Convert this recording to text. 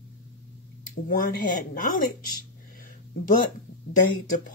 One had knowledge, but they departed.